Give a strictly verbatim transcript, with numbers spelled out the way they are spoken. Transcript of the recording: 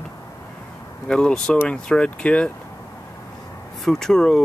I got a little sewing thread kit. Futuro.